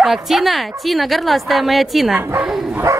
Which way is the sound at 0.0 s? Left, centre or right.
Centre.